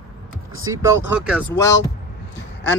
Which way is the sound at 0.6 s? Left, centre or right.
Centre.